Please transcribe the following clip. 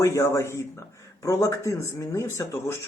Я вагітна. Пролактин змінився, того що.